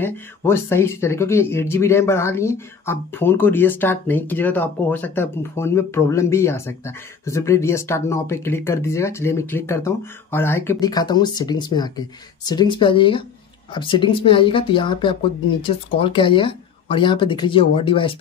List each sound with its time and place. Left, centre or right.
0.0 s speech: centre